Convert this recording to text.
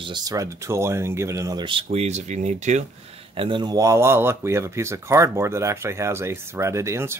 Just thread the tool in and give it another squeeze if you need to. And then voila, look, we have a piece of cardboard that actually has a threaded insert.